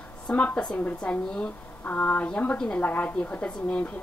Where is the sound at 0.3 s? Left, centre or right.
Centre.